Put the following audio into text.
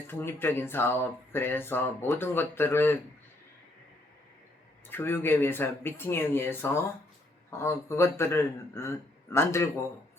독립적인 사업, 그래서 모든 것들을 교육에 의해서, 미팅에 의해서 그것들을 만들고.